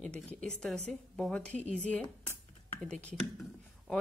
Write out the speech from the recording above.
ये देखिए इस तरह से बहुत ही इजी है। ये देखिए। और।